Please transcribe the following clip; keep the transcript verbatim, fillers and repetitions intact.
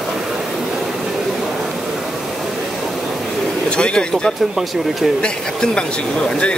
저희가 이제 똑같은 방식으로 이렇게. 네, 같은 방식으로 완전히.